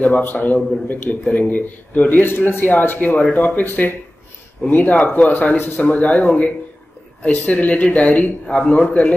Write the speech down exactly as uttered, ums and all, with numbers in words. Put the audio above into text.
जब आप sign out button पे क्लिक करेंगे। तो डियर स्टूडेंट्स, ये आज के हमारे टॉपिक्स थे। उम्मीद है आपको आसानी से समझ आए होंगे। इससे रिलेटेड डायरी आप नोट कर लें।